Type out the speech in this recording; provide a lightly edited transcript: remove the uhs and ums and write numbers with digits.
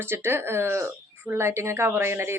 വെച്ചിട്ട് ഫുള്ളായിട്ട് ഇങ്ങനെ കവർ ചെയ്യണ രീതി.